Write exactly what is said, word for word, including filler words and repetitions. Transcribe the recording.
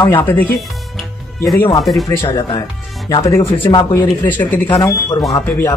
हूँ। यहाँ पे देखिए, ये देखिए वहाँ पे रिफ्रेश आ जाता है। यहाँ पे देखो फिर से मैं आपको ये रिफ्रेश करके दिखा रहा हूँ और वहाँ पे भी आप।